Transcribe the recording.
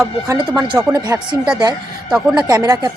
ওখানে তো মানে যখন ভ্যাকসিনটা দেয় তখন না ক্যামেরা।